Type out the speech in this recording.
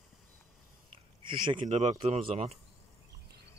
Şu şekilde baktığımız zaman.